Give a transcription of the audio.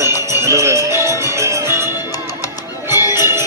Hello.